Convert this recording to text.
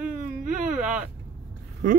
Do that.